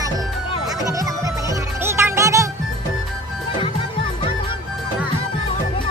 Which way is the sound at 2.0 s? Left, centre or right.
Centre.